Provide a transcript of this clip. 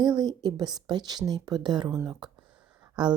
Милий і безпечний подарунок. Але